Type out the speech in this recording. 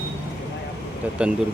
तर तंदूर.